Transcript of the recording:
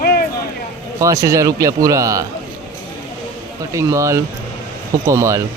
5000 રૂપિયા પૂરા. કટિંગ માલ, હુકો માલ.